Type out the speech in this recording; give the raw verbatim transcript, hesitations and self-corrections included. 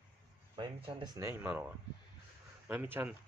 まゆみちゃんですね、今のは。まゆみちゃん。